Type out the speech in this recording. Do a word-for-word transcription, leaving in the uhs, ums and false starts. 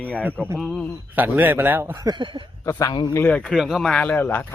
ไงก็ผม สั่งเลื่อยมาแล้ว ก็สั่งเลื่อยเครื่องเข้ามาแล้วเหรอ